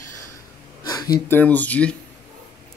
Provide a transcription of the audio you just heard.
Em termos de